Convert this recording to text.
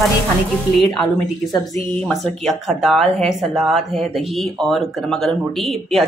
खाने की प्लेट, आलू मेथी की सब्जी, मसूर की अक्खा दाल है, सलाद है, दही और गर्मा गर्म रोटी। ये।